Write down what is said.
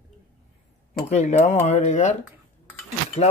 Ok, le vamos a agregar el clavo.